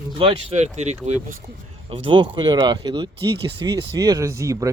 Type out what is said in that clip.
24 рік випуску. В двох кольорах ідуть, тільки свіжо.